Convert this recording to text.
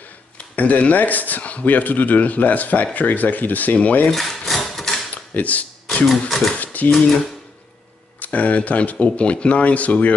And then next, we have to do the last factor exactly the same way. It's 215 times 0.9, so we are